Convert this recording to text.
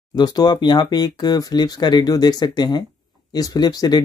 दोस्तों आप यहाँ पे एक फिलिप्स का रेडियो देख सकते हैं। इस फिलिप्स रेडियो।